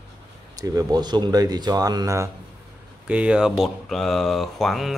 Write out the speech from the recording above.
Thì về bổ sung đây thì cho ăn cái bột khoáng.